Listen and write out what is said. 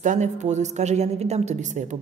Стане в позу і скаже: я не віддам тобі своє.